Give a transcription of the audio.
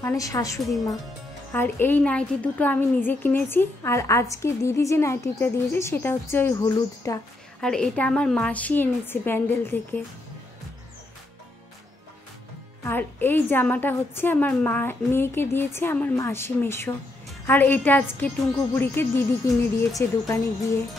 মানে শাশুড়ি মা। আর এই নাইটি দুটো আমি নিজে কিনেছি। আর আজকে দিদি যে নাইটিটা দিয়েছে সেটা হচ্ছে ওই হলুদটা। আর এটা আমার মাসি এনেছে ব্যান্ডেল থেকে। আর এই জামাটা হচ্ছে আমার মা মেয়েকে দিয়েছে আমার মাসি মেশো। আর এটা আজকে টুঙ্কু বুড়িকে দিদি কিনে দিয়েছে দোকানে গিয়ে।